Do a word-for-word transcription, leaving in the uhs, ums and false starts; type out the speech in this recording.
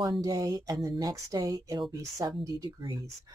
One day and the next day it'll be seventy degrees.